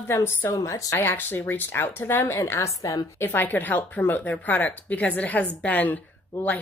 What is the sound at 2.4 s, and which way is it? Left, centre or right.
Speech, left.